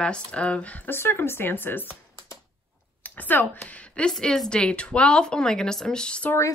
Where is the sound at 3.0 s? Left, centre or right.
Left.